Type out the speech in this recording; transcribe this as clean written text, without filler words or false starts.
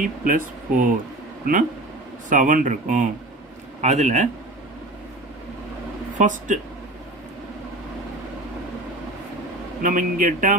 Plus 4 அப்படின்னா 7 இருக்கும். அதில் ஃபஸ்ட்டு நம்ம இங்கே டேர்ம்.